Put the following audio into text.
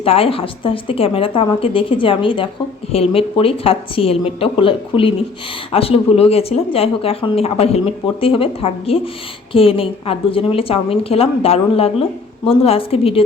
তাই হাসতে হাসতে ক্যামেরাতে আমাকে দেখে যে আমি দেখো হেলমেট পরেই খাচ্ছি, হেলমেটটাও খুলিনি, আসলে ভুলেও গেছিলাম। যাই হোক, এখন আবার হেলমেট পরতেই হবে, থাক গিয়ে খেয়ে নেই। আর দুজনে মিলে চাউমিন খেলাম, দারুণ লাগলো। বন্ধুরা, আজকে ভিডিও।